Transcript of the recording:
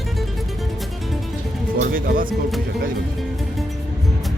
Forvet Alaz korkacak. Hadi bakalım.